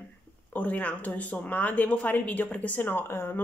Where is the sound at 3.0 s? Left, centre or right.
Left.